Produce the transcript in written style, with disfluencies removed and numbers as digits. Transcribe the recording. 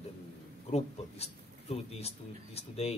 Grup di students.